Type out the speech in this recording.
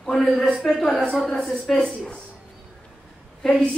Con el respeto a las otras especies.